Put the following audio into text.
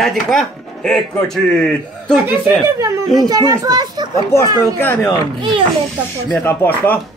Guardate qua. Eccoci, tutti Adesso tre. Dobbiamo mettere a posto a posto il camion. Io metto a posto. Metto a posto?